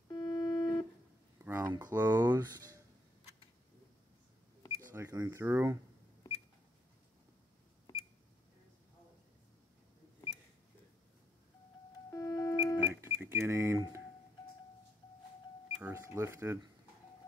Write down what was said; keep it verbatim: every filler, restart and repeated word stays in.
Ground closed. Cycling through. Back to beginning. Earth lifted.